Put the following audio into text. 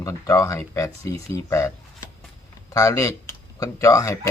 เพิ่นเจาะให้8448ถ้าเลขเพิ่นเจาะให้